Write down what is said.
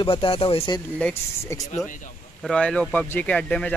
बताया था वैसे let's explore royal वो पबजी के अड्डे में।